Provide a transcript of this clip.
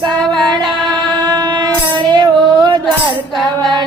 વાળા, અરે ઓ દ્વારકા.